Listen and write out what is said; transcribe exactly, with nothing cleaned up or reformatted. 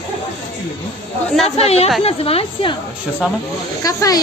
Назва Кафе як називається? Що саме? Кафе.